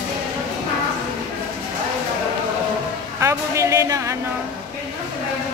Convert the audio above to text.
Ah, bumili ng ano.